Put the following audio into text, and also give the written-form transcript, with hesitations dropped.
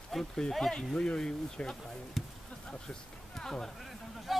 Krótko ich nie pilnują i uciekają. To wszystko. O.